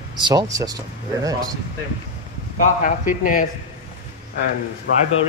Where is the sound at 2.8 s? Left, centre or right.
Left.